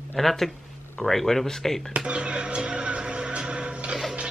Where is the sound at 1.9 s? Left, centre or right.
Right.